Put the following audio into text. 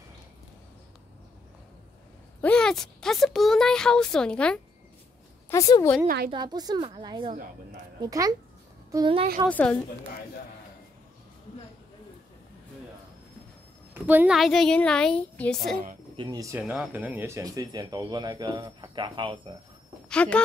哎呀，它是 Brunei House，你看，它是文莱的，不是马来的。是啊，文莱的。你看，Brunei House。文莱的。对啊。文莱的原来也是。给你选的话，可能你会选这间多过那个 Hakka House。 Hakka。